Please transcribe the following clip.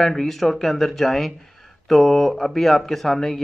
And restore के अंदर जाएं तो अभी आपके सामने।